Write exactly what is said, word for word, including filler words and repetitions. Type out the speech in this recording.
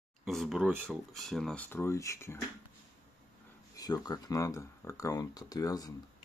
Сбросил все настроечки. Все как надо. Аккаунт отвязан.